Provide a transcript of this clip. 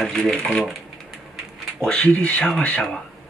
感じで、このお尻シャワシャワ。